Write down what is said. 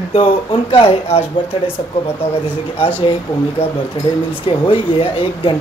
तो उनका है आज बर्थडे, सबको पता होगा। जैसे कि आज है पोमी का बर्थडे, मीन्स के हो ही गया एक घंटा।